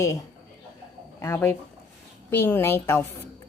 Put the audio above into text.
เอาไปปิ้งในเตา